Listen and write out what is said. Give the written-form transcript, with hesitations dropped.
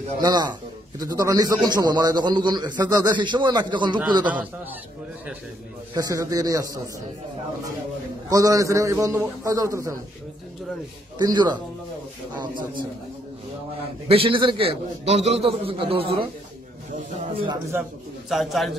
না না, কিন্তু জুতাটা নিচে কোন সময়, মানে যখন লোকজন সেজদা দেয় সেই সময় নাকি যখন রুকু দেয় তখন? শেষের দিকে নিয়ে আসছে। আচ্ছা, কয় জোড়া নিয়েছেন এই পর্যন্ত? কয় জোড়া তুলেছেন? তিন জোড়া। আচ্ছা আচ্ছা, বেশি নিয়েছেন কে? 10 জোড়া জুতা তুলেছেন? 10 জোড়া? চার।